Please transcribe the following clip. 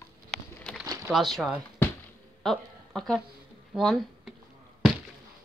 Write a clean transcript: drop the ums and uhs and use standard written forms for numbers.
Last try. Oh, okay. One.